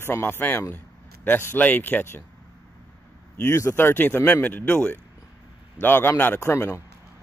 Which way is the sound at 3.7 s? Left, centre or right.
Left.